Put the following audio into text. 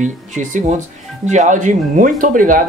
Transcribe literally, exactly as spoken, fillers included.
vinte segundos de áudio. Muito obrigado.